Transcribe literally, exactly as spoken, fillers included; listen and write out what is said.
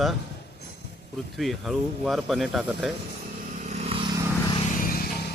पृथ्वी हळूवारपणे टाकत आहे.